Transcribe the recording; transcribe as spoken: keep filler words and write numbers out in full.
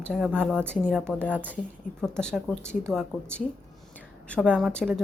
জায়গায় ভালো আছে, নিরাপদে আছে, এই প্রত্যাশা করছি, দোয়া করছি। সবাই আমার ছেলের।